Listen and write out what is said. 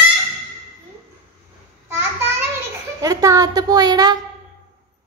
എടാ താത്ത പോയടാ.